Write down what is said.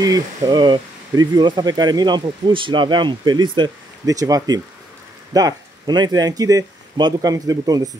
Review-ul ăsta pe care mi l-am propus și l-aveam pe listă de ceva timp. Dar, înainte de a închide, vă aduc aminte de butonul de.